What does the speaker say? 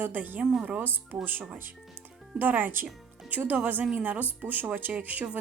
Додаємо розпушувач. До речі, чудова заміна розпушувача, якщо ви